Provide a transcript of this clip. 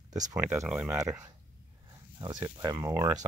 At this point, it doesn't really matter. I was hit by a mower or something.